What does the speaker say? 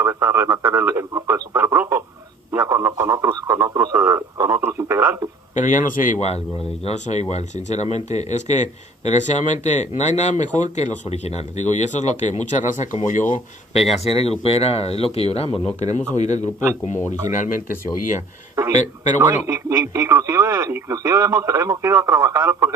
Vez a renacer el grupo de Superbrujo, ya con otros integrantes. Pero ya no soy igual, brother, yo no soy igual, sinceramente. Es que, desgraciadamente, no hay nada mejor que los originales. Digo, y eso es lo que mucha raza como yo, pegacera y grupera, es lo que lloramos, ¿no? Queremos oír el grupo como originalmente se oía. Pero bueno. Inclusive hemos ido a trabajar, por